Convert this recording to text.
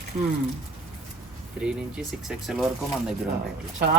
3 నుంచి 6XL వరకు మన దగ్గర ఉంటాయి ఇట్లా. చాలా.